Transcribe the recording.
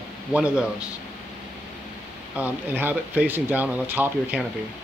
One of those. And have it facing down on the top of your canopy.